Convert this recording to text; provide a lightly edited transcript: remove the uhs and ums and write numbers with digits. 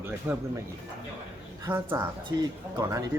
อะไรเพิ่มขึ้นมาอีก ถ้าจากที่ก่อนหน้านี้ที่